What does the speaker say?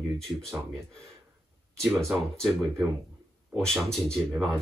YouTube 上面。基本上这部影片我想剪辑也没办法。